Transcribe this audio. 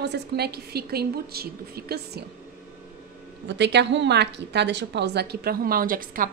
Vocês como é que fica embutido. Fica assim, ó. Vou ter que arrumar aqui, tá? Deixa eu pausar aqui pra arrumar onde é que escapou.